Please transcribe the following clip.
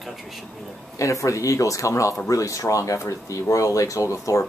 Country should be there. And for the Eagles, coming off a really strong effort at the Royal Lakes Oglethorpe